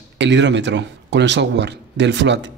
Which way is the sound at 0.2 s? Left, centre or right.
Right.